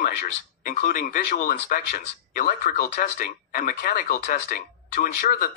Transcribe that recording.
Measures, including visual inspections, electrical testing, and mechanical testing, to ensure that